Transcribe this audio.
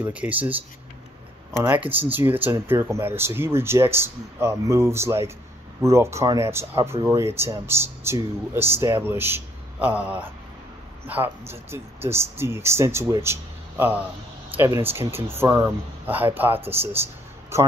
Cases. On Atkinson's view, that's an empirical matter. So he rejects moves like Rudolf Carnap's a priori attempts to establish the extent to which evidence can confirm a hypothesis.